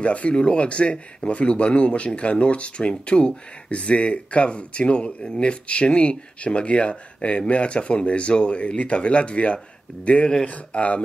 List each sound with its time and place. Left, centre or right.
0.0 s speech: left